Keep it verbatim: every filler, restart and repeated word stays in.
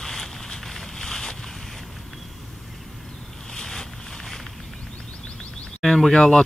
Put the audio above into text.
And we got a lot.